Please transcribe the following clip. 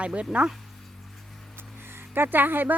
เบิดเนาะ ก็จะให้เบิ